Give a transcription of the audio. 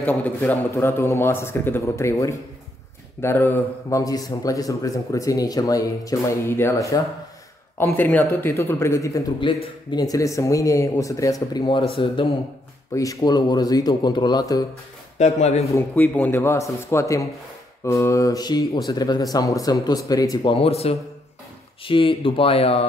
Capul de câte ori am măturat-o, numai astăzi, cred că de vreo 3 ori. Dar v-am zis, îmi place să lucrez în curățenie, e cel mai ideal așa. Am terminat tot, e totul pregătit pentru glet. Bineînțeles, mâine o să trăiască prima oară să dăm pe școlă o răzuită, o controlată. Dacă mai avem vreun cui pe undeva, să-l scoatem și o să trebuiască să amorsăm toți pereții cu amorsă. Și după aia.